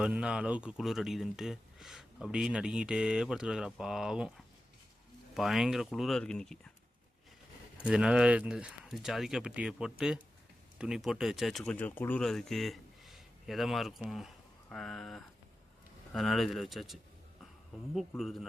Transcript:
என்ன அளவுக்கு குளிர் அடிக்குதுன்ட்டு அப்படியே நடுங்கிட்டே படுத்து கிடக்குறா பாவம். பயங்கர குளிராக இருக்குது இன்றைக்கி. இதனால் இந்த ஜாதிக்காய் பெட்டியை போட்டு துணி போட்டு வச்சாச்சு. கொஞ்சம் குளிர் அதுக்கு இதமாக இருக்கும், அதனால் இதில் வச்சாச்சு. ரொம்ப குளிருது.